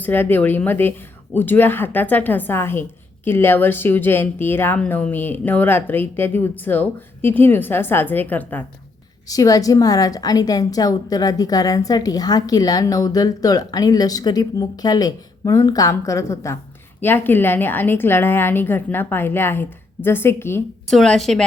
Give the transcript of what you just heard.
दुसऱ्या देवळीमध्ये उजव्या हाताचा ठसा आहे. किल्ल्यावर शिवजयंती, रामनवमी, नवरात्र इत्यादी उत्सव तिथीनुसार साजरे करतात. शिवाजी महाराज आणि त्यांच्या उत्तराधिकाऱ्यांसाठी हा किल्ला नौदल तळ आणि लष्करी मुख्यालय म्हणून काम करत होता. या किल्ल्याने अनेक लढाया आणि घटना पाहिल्या आहेत, जसे की 1600.